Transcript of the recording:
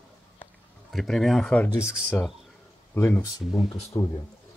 Pripremim jedan hard disk sa Linux Ubuntu Studio.